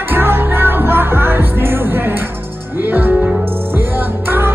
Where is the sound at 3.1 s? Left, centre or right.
Centre.